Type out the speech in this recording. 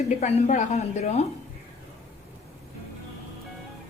இப்படி பண்ணும்போது அழகாக வந்துடும்.